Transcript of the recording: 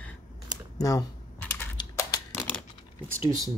Now, let's do some